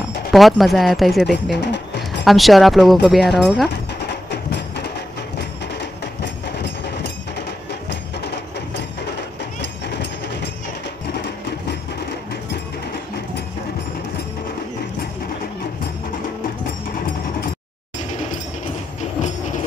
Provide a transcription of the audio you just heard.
बहुत मज़ा आया था इसे देखने में। I am sure आप लोगों को भी आ रहा होगा।